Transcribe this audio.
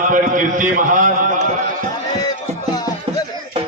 पण कीर्ती महान.